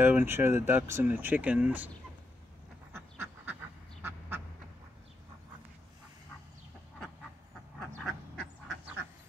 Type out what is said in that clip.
And show the ducks and the chickens.